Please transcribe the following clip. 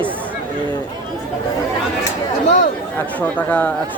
100 টাকা।